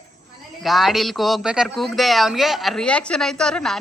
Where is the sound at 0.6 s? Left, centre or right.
Centre.